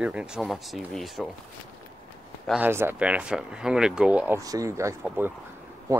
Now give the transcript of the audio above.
Experience on my CV, so that has that benefit. I'm going to go. I'll see you guys probably.